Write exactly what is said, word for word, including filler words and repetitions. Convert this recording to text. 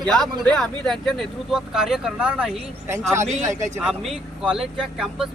यापुढे आम्ही त्यांच्या नेतृत्वात कार्य करणार नाही. त्यांचे आदेश आम्ही ऐकायचे नाही. आम्ही कॉलेजच्या कॅम्पस.